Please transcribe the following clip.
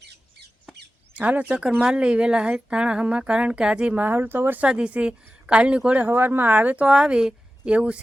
હાલો ચક્કર માર લઈ વેલા હાય ધાણા હમા, કારણ કે આજે માહોલ તો વરસાદી છે. કાલની ઘોડે સવારમાં આવે તો આવે એવું.